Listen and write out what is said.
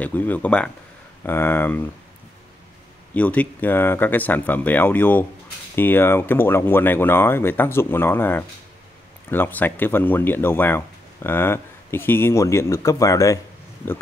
Quý vị và các bạn yêu thích các cái sản phẩm về audio. Thì cái bộ lọc nguồn này của nó, về tác dụng của nó là lọc sạch cái phần nguồn điện đầu vào. Đó. Thì khi cái nguồn điện được cấp vào đây,